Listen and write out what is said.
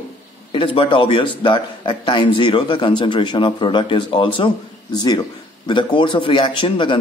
It is but obvious that at time 0, the concentration of product is also 0. With the course of reaction, the